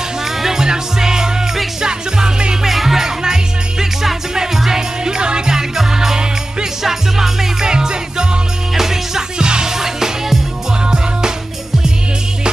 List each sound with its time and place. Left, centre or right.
0.2 s music: centre
2.6 s music: centre
4.6 s music: centre
7.6 s music: right
8.7 s music: centre
9.4 s music: right